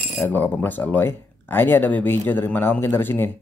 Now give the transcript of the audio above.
Glock 18 alloy. Nah, ini ada BB hijau dari mana? Oh, mungkin dari sini.